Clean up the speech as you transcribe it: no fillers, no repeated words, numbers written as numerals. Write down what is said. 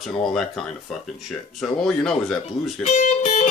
And all that kind of fucking shit. So all you know is that blues guitar.